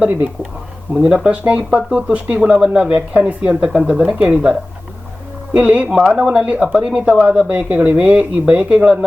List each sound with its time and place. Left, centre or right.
1.0 s speech: centre
5.5 s speech: right